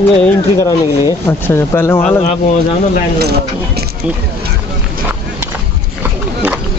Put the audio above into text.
Entry कराने के लिए। अच्छा, पहले वहाँ लग आप वहाँ जाना, लाइन लगा।